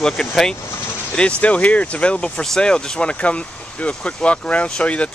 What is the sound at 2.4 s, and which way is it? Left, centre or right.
Speech, centre.